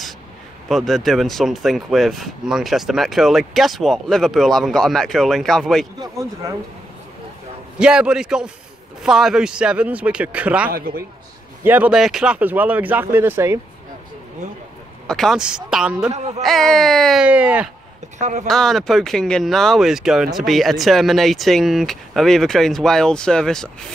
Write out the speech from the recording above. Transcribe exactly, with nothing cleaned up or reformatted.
But they're doing something with Manchester Metrolink. Guess what? Liverpool haven't got a Metrolink, have we? We've got underground. Yeah, but it's got five oh sevens, which are crap. five oh eights. Yeah, but they're crap as well. They're exactly the same. No. I can't stand them. Caravan. Hey! The caravan. And approaching in now is going to be a terminating Arriva Trains Wales service.